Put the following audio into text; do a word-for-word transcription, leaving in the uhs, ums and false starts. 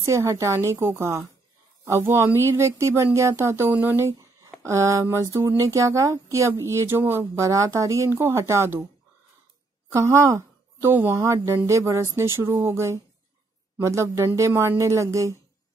से हटाने को कहा। अब वो अमीर व्यक्ति बन गया था, तो उन्होंने मजदूर ने क्या कहा कि अब ये जो बारात आ रही है इनको हटा दो। कहा तो वहां डंडे बरसने शुरू हो गए, मतलब डंडे मारने लग गए।